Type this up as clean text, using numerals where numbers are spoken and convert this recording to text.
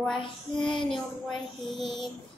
الرحمن الرحيم.